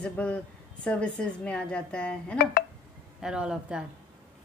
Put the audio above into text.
Services में आ जाता है ना, and all of that.